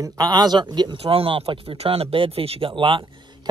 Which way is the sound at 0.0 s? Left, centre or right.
Right.